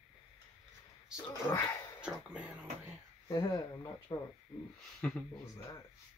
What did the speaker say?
Drunk man over here. Yeah, I'm not drunk. Ooh, what was that?